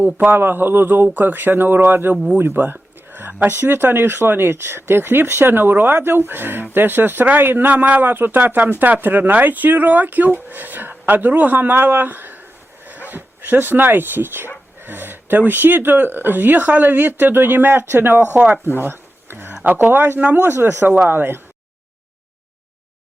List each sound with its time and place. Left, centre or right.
0.0 s speech: right
2.4 s a sound: right
3.5 s speech: right
18.8 s a sound: right
19.6 s speech: right
20.1 s speech: right
20.4 s speech: right